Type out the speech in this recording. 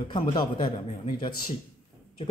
看不到不代表没有，那个叫气。就跟。